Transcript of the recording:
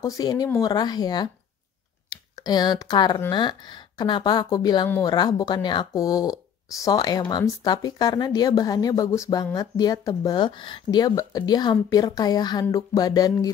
Aku sih ini murah ya. Karena kenapa aku bilang murah, bukannya aku sok ya mams, tapi karena dia bahannya bagus banget, dia tebel, dia hampir kayak handuk badan gitu.